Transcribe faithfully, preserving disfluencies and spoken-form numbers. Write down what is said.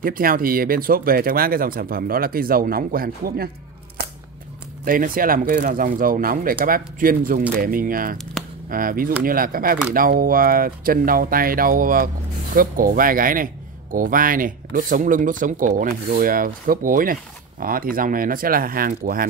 Tiếp theo thì bên shop về cho các bác cái dòng sản phẩm đó là cái dầu nóng của Hàn Quốc nhé. Đây nó sẽ là một cái dòng dầu nóng để các bác chuyên dùng để mình à, à, ví dụ như là các bác bị đau à, chân, đau tay, đau à, khớp cổ vai gáy này, cổ vai này, đốt sống lưng, đốt sống cổ này, rồi à, khớp gối này. Đó thì dòng này nó sẽ là hàng của Hàn.